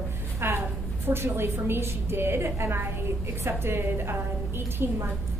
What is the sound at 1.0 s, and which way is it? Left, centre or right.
A woman's voice, right.